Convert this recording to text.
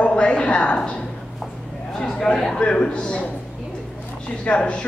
Olay hat. She's got boots. She's got a shirt.